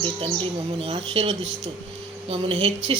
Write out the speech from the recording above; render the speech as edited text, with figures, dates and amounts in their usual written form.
తండ్రి మమ్మల్ని ఆశీర్వదిస్తూ మమ్మల్ని హెచ్చి.